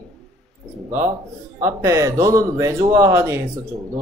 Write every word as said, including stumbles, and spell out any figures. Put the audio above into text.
됐습니까? 앞에 너는 왜 좋아하니 했었죠.